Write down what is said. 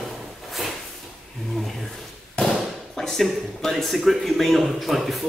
Quite simple, but it's a grip you may not have tried before.